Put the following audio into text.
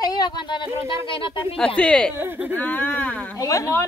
Iba cuando me preguntaron que no tenía. Así. Ah. No.